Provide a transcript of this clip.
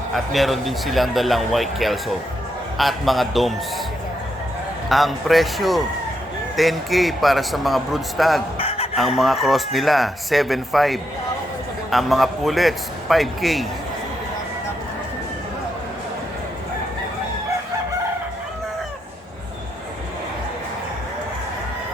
At meron din silang dalang white kelso at mga domes. Ang presyo, 10K para sa mga broodstag. Ang mga cross nila, 7.5. Ang mga pullets, 5K.